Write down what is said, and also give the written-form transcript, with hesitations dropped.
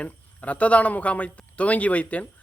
இரத்த தான முகாமை துவங்கி வைத்தேன்.